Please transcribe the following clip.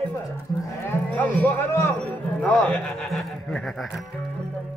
No.